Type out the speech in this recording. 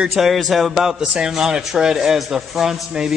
Rear tires have about the same amount of tread as the fronts, maybe.